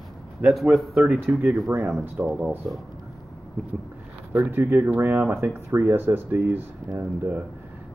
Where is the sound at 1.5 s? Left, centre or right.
Right.